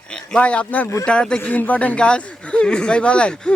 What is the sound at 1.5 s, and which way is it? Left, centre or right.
Speech, left.